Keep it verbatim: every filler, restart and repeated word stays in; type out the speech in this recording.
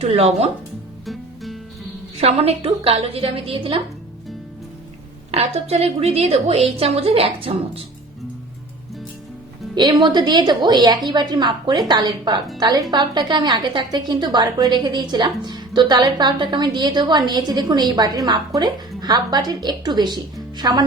একটু লবণ, সামান্য একটু কালো জিরা আমি দিয়ে দিলাম। আতপ চালের গুঁড়ি দিয়ে দেবো এই চামচের এক চামচ। এর মধ্যে দিয়ে দেবো এই একই বাটির মাপ করে তালের পাল্প। তালের পাল্পটাকে আমি আগে থাকতে কিন্তু বার করে রেখে দিয়েছিলাম, তো তালের পাল্পটাকে আমি দিয়ে দেবো। আর নিয়েছি দেখুন এই বাটির মাপ করে হাফ বাটির একটু বেশি সামান্য।